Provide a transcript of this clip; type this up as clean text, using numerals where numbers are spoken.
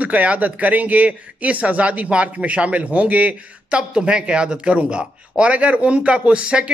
क़यादत करेंगे, इस आज़ादी मार्च में शामिल होंगे, तब तो मैं क़यादत करूंगा। और अगर उनका कोई सेकंड